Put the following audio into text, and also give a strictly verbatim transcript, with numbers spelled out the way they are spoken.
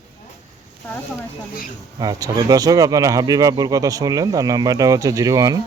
তার সমস্যা নেই। আচ্ছা, তো দর্শক, আপনারা হাবিব আপুর কথা শুনলেন। তার নাম্বারটা হচ্ছে জিরো ওয়ান।